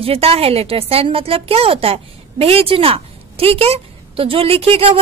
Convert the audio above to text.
भेजता है letter. Send मतलब क्या होता है? भेजना, ठीक है। तो जो लिखेगा।